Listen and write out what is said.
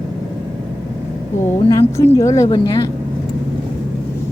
โหน้ำขึ้นเยอะเลยวันเนี้ย